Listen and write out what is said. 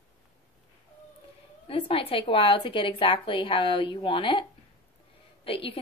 This might take a while to get exactly how you want it, but you can